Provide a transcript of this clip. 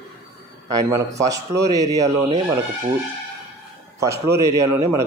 And మనకు first floor ఏరియాలోనే మనకు.